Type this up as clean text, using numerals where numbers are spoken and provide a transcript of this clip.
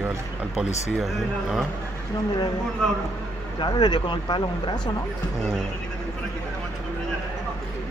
Al policía, ¿sí? ¿Ah? ¿Dónde le dio? Claro, le dio con el palo en un brazo, ¿no? Mm.